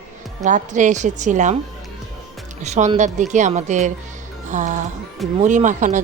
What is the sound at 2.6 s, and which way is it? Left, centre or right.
A woman's voice, right.